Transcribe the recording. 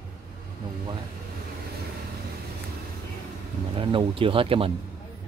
Nu quá. Mà nó nu chưa hết cái mình.